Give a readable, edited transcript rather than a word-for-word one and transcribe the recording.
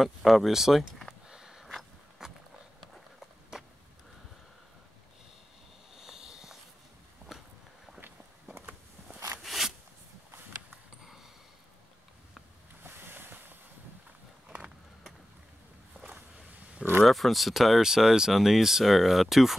Obviously. Reference the tire size on these are 240.